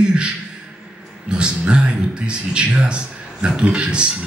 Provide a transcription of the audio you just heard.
Но знаю, ты сейчас на тот же снег.